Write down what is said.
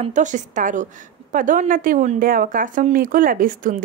సంతోషిస్తారు. పదోన్నతి ఉండే అవకాశం మీకు లభిస్తుంది.